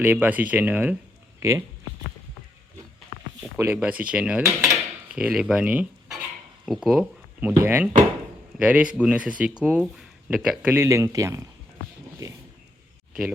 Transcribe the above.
Lebar C channel. Okey. Ukur lebar C channel. Okey, lebar ni. Ukur. Kemudian garis guna sesiku dekat keliling tiang. Okey. Okey.